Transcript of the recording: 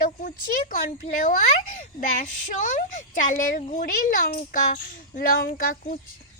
কুচি, কর্নফ্লাওয়ার, বেসন, চালের গুঁড়ি, লঙ্কা কুচি।